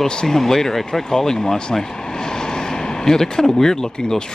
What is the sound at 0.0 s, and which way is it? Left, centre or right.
Speech, centre.